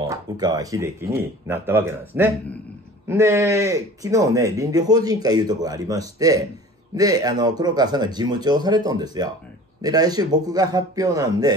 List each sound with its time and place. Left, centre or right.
0.0 s speech: centre